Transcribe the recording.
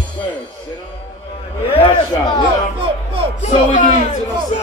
First, you know? Natural, you know? So we do it, you know.